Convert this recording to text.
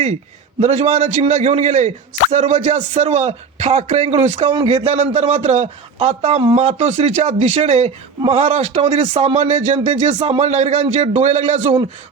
धनुष्यबाण चिन्ह घेऊन गेले. सर्वच्या सर्व ठाकरेंकडून हिसकावून घेतल्यानंतर मात्र आता मातोश्रीच्या दिशेने महाराष्ट्रामधील सामान्य जनतेचे, सामान्य नागरिकांचे डोळे लागले असून.